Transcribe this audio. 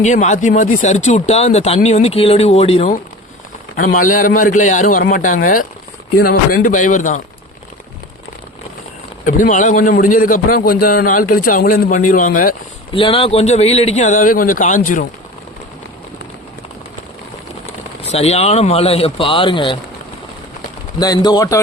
இங்கேயே மாற்றி மாற்றி சரிச்சு விட்டா அந்த தண்ணி வந்து கீழே ஓடிரும். ஆனால் மழை நேரமாக இருக்கல, யாரும் வரமாட்டாங்க. இது நம்ம ஃப்ரெண்டு பைவர் தான். எப்படி மழை கொஞ்சம் முடிஞ்சதுக்கப்புறம் கொஞ்சம் நாள் கழிச்சு அவங்களே வந்து பண்ணிடுவாங்க. இல்லைன்னா கொஞ்சம் வெயில் அடிக்கும், அதாவே கொஞ்சம் காஞ்சிரும். சரியான மழை பாருங்க. இந்த ஓட்ட.